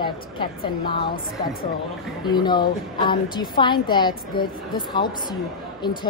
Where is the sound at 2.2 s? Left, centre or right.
Centre.